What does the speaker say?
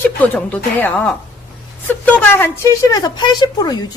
30도 정도 돼요. 습도가 한 70에서 80% 유지.